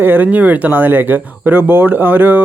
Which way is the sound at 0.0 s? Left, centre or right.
Right.